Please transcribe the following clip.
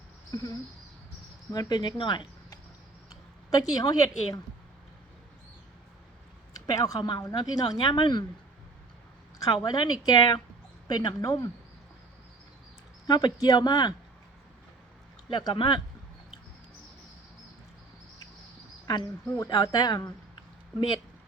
อื้อหือ เหมือนเป็นเล็กน้อย ตะกี้เฮาเฮ็ดเอง ไปเอาข้าวเหมาเนาะพี่น้อง ยามมันข้าวบ่ทันได้แก่ เป็นน้ำนม เฮาไปเกี่ยวมา แล้วก็มา อันหูดเอาแต่อันเม็ด